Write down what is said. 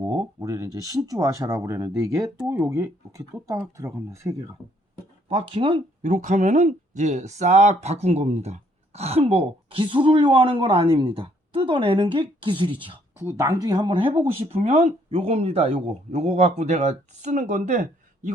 우리는 이제 신주 와샤라고 그러는데 이게 또 여기 이렇게 또 딱 들어갑니다. 세 개가. 바킹은 이렇게 하면은 이제 싹 바꾼 겁니다. 큰 뭐 기술을 요하는 건 아닙니다. 뜯어내는 게 기술이죠. 그 나중에 한번 해보고 싶으면 요겁니다. 요거 갖고 내가 쓰는 건데.